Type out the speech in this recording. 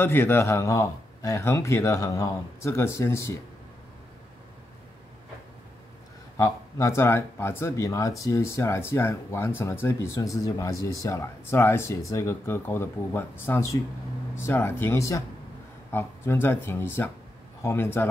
撇的横哈，哎，横撇的横哈，这个先写。好，那再来把这笔把它接下来，既然完成了这笔顺势，就把它接下来。再来写这个割钩的部分，上去，下来停一下，好，这边再停一下，后面再。